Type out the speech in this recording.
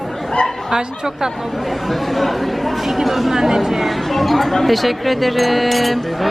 Arjun çok tatlı oldu. İyi ki doğdun anneciğim. Teşekkür ederim.